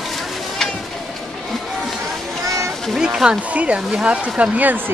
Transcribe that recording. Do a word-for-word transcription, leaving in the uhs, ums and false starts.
You really can't see them. You have to come here and see.